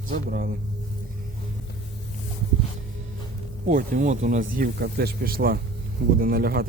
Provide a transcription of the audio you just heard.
Забрали. Потім от у нас гілка теж пішла, буде налягати.